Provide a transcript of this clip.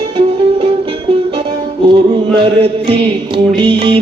ஒரு மரத்தில்.